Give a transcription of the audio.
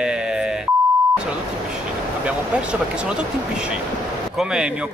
Sono tutti in piscina. Abbiamo perso perché sono tutti in piscina. Come mio.